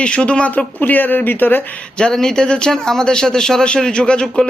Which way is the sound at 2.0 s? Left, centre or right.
Centre.